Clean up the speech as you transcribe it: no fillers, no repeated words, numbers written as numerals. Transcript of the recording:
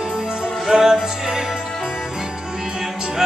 For granted, completely.